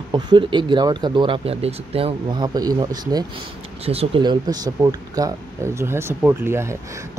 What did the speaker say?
और फिर एक गिरावट का दौर आप यहाँ देख सकते हैं, वहाँ पर इसने 600 के लेवल पर सपोर्ट का जो है सपोर्ट लिया है। तो।